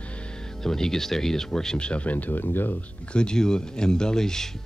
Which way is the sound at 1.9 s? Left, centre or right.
Left.